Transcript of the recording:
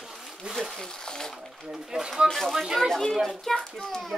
Oui, je sais. Ouais, bah, je vais aller Tu vois, même moi, j'ai eu du carton.